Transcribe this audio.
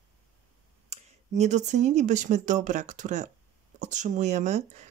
Nie docenilibyśmy dobra, które otrzymujemy,